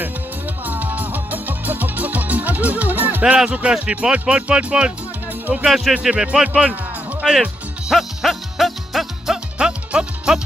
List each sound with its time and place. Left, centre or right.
0.7 s music: right
3.3 s speech: centre
5.5 s music: centre
5.9 s music: centre
7.9 s music: centre
9.6 s music: centre